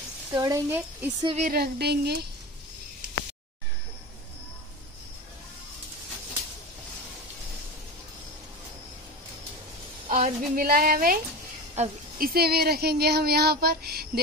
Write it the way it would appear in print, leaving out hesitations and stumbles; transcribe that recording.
तोड़ेंगे, इसे भी रख देंगे। और भी मिला है हमें, अब इसे भी रखेंगे हम यहाँ पर।